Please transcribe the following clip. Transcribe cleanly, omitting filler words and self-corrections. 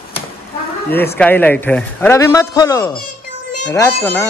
ये sky light है। और अभी मत खोलो, रात को ना।